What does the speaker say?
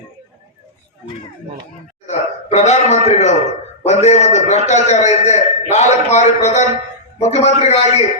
ಪ್ರಧಾನಮಂತ್ರಿಗಳವರು ಒಂದೇ ಒಂದು ಭ್ರಷ್ಟಾಚಾರ ಇಲ್ಲದೆ 4 ಬಾರಿ ಮುಖ್ಯಮಂತ್ರಿಗಳಾಗಿ.